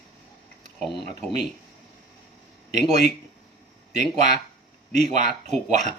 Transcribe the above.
ของ Atomy เจ๋งกว่าอีก เจ๋งกว่า ดีกว่า ถูกกว่า